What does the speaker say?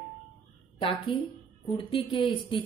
ताकि कुर्ती के स्टिच।